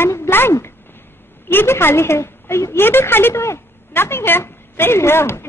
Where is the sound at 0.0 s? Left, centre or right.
Left.